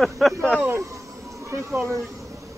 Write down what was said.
No, Chris.